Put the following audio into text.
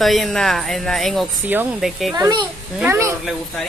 Estoy en opción de qué Mami, mami. ¿Qué color le gustaría?